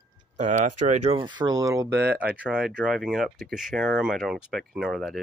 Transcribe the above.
After I drove it for a little bit, I tried driving it up to Koosharem. I don't expect you know where that